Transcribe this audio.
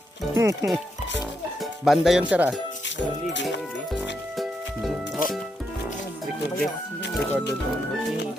Banda yun, sir, ah. Libi, libi. Oh. Recorded. Recorded.